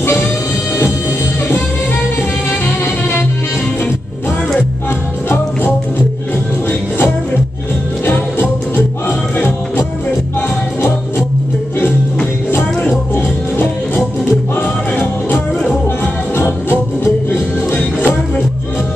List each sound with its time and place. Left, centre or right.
0.0 s music: left
2.6 s music: left
5.3 s music: left
8.0 s music: left
13.1 s music: left